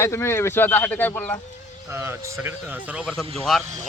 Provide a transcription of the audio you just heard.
काय तुम्ही विश्वास काय बोलला? सर्वप्रथम जोहार.